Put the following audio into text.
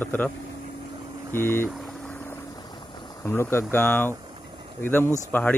तरफ कि हम लोग का गांव एकदम उस पहाड़ी।